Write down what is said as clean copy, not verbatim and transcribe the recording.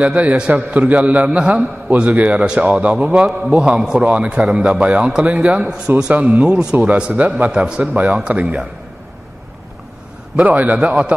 Oilada yashab turganlarni ham o'ziga yarasha odobi bor. Bu ham Qur'oni Karimda bayon qilingan, xususan Nur surasida batafsil bayon qilingan. Bir oilada ota.